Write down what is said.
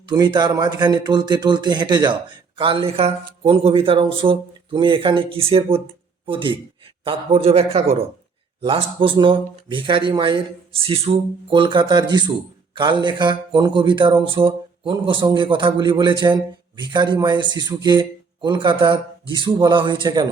তুমি তার মাঝখানে টলতে টলতে হেঁটে যাও, কার লেখা? কোন কবিতার অংশ? তুমি এখানে কিসের প্রতীক? তাৎপর্য ব্যাখ্যা করো। লাস্ট প্রশ্ন, ভিখারি মায়ের শিশু কলকাতার যিশু, কার লেখা? কোন কবিতার অংশ? কোন প্রসঙ্গে কথাগুলি বলেছেন? ভিখারি মায়ের শিশুকে কলকাতার যিশু বলা হয়েছে কেন?